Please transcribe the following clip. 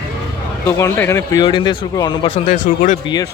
দোকানটা এখানে pre wedding থেকে শুরু করে অন্নপ্রাশন থেকে শুরু করে বিয়ের।